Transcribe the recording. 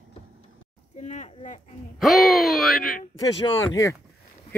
Do not let any. Holy fish on here.